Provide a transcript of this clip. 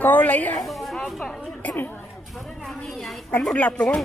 Cô lấy bánh bột lọc đúng không?